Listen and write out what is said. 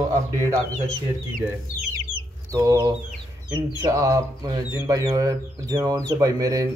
Update आपके साथ share की जाए। तो इन आप जिन भाइयों जिन्होंने से भाई मेरे।